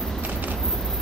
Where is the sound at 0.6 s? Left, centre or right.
Centre.